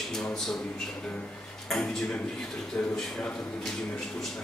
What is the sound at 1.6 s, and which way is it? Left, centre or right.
Speech, centre.